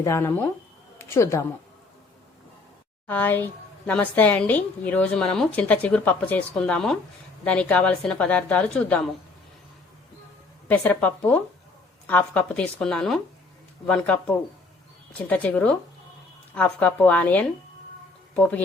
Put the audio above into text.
విధానము చూద్దాము. హాయ్, నమస్తే అండి. ఈరోజు మనము చింత చిగురు పప్పు చేసుకుందాము. దానికి కావాల్సిన పదార్థాలు చూద్దాము. పెసరపప్పు హాఫ్ కప్పు తీసుకున్నాను. 1 కప్పు చింత చిగురు, half cup onion, పోపు.